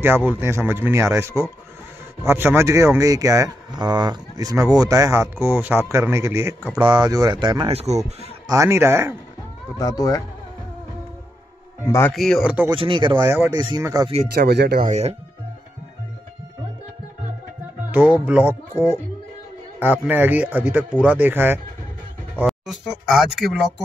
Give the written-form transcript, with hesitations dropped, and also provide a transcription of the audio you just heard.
क्या बोलते हैं समझ में नहीं आ रहा है इसको, आप समझ गए होंगे ये क्या है। इसमें वो होता है हाथ को साफ करने के लिए कपड़ा जो रहता है ना, इसको आ नहीं रहा है पता तो है। बाकी और तो कुछ नहीं करवाया, बट इसी में काफ़ी अच्छा बजट आ गया है। तो ब्लॉग को आपने अभी तक पूरा देखा है। और दोस्तों आज के ब्लॉग को।